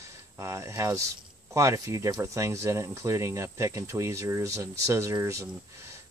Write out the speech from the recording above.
It has quite a few different things in it, including pick and tweezers and scissors and